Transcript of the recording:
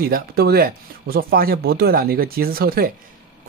的，对不对？我说发现不对了，你可以及时撤退。